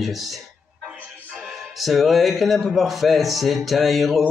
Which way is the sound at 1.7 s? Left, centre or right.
Centre.